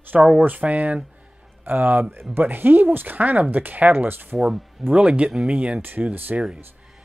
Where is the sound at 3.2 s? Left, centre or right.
Right.